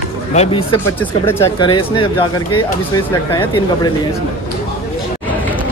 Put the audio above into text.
भाई 20 से 25 कपड़े चेक करे इसने, जब जा करके अभी सही सिलेक्ट आए हैं, 3 कपड़े लिए हैं इसने।